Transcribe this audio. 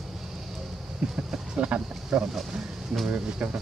ឆ្លាតចុះនោះវាចុះ។